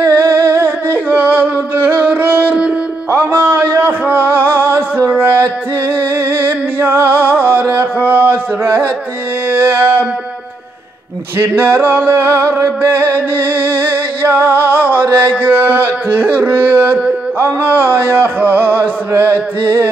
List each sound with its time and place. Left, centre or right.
0.1 s humming: right
2.0 s music: right
3.1 s a sound: right
11.3 s a sound: right
12.8 s music: right
15.4 s carnatic music: right
17.4 s music: right